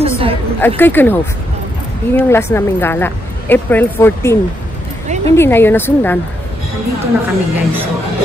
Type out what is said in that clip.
Keukenhof. Yun yung last naming gala. April 14. Hindi na yun nasundan. Nandito na kami, guys.